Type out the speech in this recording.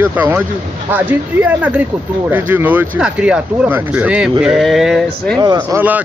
Tá onde? Ah, de dia é na agricultura. E de noite? Na criatura, como sempre. É, sempre. Olha lá.